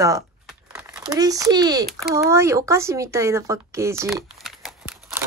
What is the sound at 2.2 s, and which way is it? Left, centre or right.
Speech, centre.